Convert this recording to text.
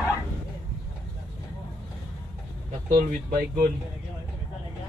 Katol with baigon.